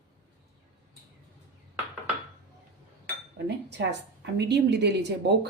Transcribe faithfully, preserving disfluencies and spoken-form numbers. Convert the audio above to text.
અને છાશ આ મીડિયમ લીધેલી છે, બહુ.